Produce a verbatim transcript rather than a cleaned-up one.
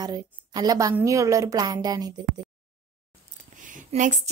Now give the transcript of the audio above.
നല്ല ഭംഗിയുള്ള ഒരു പ്ലാന്റ് ആണിത്. നെക്സ്റ്റ്.